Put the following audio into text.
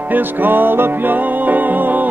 Is called up yonder.